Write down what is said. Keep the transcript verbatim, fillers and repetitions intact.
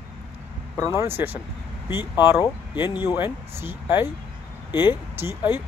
Pronunciation P R O N U N C I A T I.